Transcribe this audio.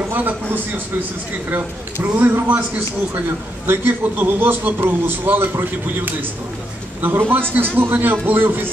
Громада Колосівської сільських рад провели громадські слухання, на яких одноголосно проголосували проти будівництва. На громадських слуханнях були офіційні.